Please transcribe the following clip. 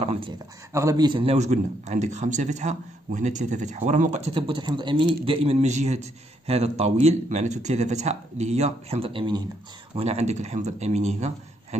رقم 3. أغلبية هنا واش قلنا؟ عندك 5 فتحة وهنا 3 فتحة. وراه موقع تثبت الحمض الأميني دائما من جهة هذا الطويل، معناته 3 فتحة اللي هي الحمض الأميني هنا، وهنا عندك الحمض الأميني هنا.